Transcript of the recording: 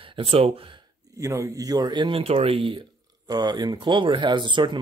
And so, you know, your inventory in Clovyr has a certain